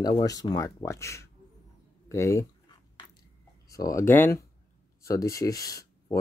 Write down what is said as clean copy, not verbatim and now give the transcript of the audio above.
Our smartwatch. Okay, so again, so this is for